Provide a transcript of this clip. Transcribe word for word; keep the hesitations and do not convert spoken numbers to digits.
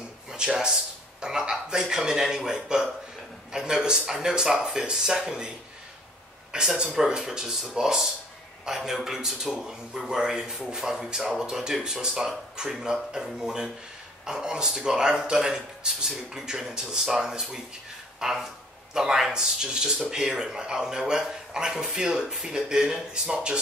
My chest, and I, they come in anyway, but I've noticed, I noticed that first. Secondly, I sent some progress pictures to the boss. I had no glutes at all, and we're worrying four or five weeks out, what do I do? So I started creaming up every morning, and honest to God, I haven't done any specific glute training until the start of this week, and the lines just, just appearing like out of nowhere, and I can feel it, feel it burning. It's not just